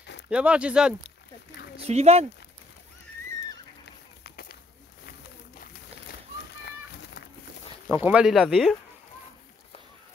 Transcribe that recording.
Viens voir Jason. Sullivan. Donc on va les laver.